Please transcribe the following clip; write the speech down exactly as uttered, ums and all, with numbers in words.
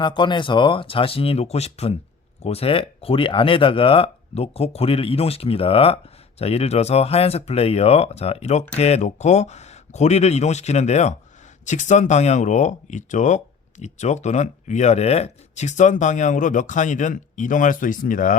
하나 꺼내서 자신이 놓고 싶은 곳에 고리 안에다가 놓고 고리를 이동시킵니다. 자, 예를 들어서 하얀색 플레이어, 자, 이렇게 놓고 고리를 이동시키는데요. 직선 방향으로 이쪽, 이쪽 또는 위아래 직선 방향으로 몇 칸이든 이동할 수 있습니다.